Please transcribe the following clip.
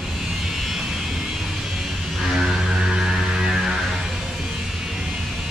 (no speech)